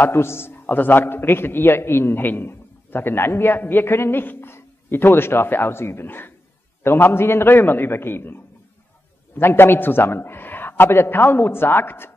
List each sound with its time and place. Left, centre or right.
0.0 s a man's voice: left
9.4 s a man's voice: left